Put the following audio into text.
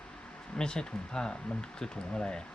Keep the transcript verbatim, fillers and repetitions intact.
ไม่ใช่ถุงผ้า มันคือถุงอะไร